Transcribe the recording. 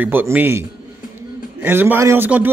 But me. Is anybody else gonna do